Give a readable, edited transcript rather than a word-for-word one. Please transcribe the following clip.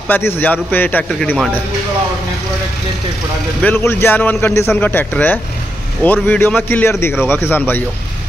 35,000 रुपये ट्रैक्टर की डिमांड है। बिल्कुल जेन्युइन कंडीशन का ट्रैक्टर है और वीडियो में क्लियर दिख रहा होगा किसान भाइयों।